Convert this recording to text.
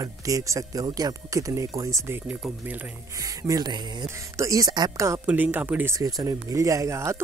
देख सकते हो कि आपको कितने कॉइन्स देखने को मिल रहे हैं। तो इस ऐप का आपको लिंक आपको डिस्क्रिप्शन में मिल जाएगा। तो।